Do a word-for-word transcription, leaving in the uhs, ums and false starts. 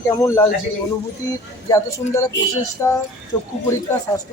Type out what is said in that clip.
কেমন লাগছে অনুভূতি যে এত সুন্দর একটা প্রচেষ্টা, চক্ষু পরীক্ষা, স্বাস্থ্য।